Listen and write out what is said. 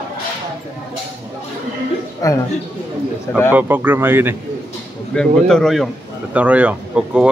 Apa program hari ni? Program gotong royong. Gotong royong. Pukul.